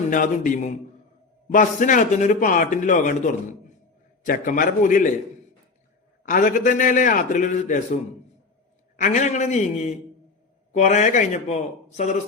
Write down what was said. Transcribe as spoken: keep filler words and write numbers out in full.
ഷംനാദും ടീമും ബസ്സിനകത്തുതന്നെ ഒരു പാട്ടിന്റെ ലോകാണ്ട് തുറന്നു. ചെക്കന്മാരെ പൂതിയല്ലേ, അതൊക്കെ തന്നെയല്ലേ യാത്രയിലൊരു രസവും. അങ്ങനെ അങ്ങനെ നീങ്ങി കുറെ കഴിഞ്ഞപ്പോ സദർ.